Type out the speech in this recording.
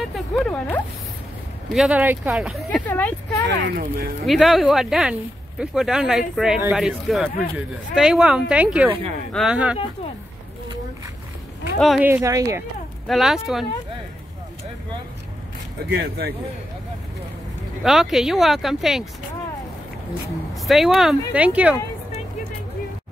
The good one, huh? You got the right color. You get the light color. I don't know, man. We thought we were done. People don't like red, but it's good. I appreciate that. Stay warm. Thank you. Uh-huh. That one. Oh, here's right here. The last one. Again, thank you. Okay, you're welcome. Thanks. Stay warm. Thank you. Thank you. Thank you.